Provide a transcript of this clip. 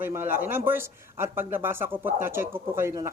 Yung mga lucky numbers at pag nabasa ko po at na-check ko po kayo na.